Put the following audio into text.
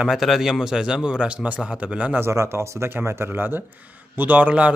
Kamaytiradigan bo'lsangiz ham bu vrachning maslahati bilan nazorati ostida kamaytiriladi. Bu dorilar.